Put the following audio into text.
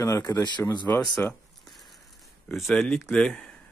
Arkadaşlarımız varsa özellikle.